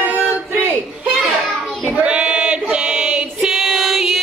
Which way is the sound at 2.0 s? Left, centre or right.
Centre.